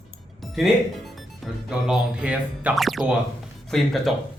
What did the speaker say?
ทีนี้เราลอง test กับตัวฟิล์มกระจก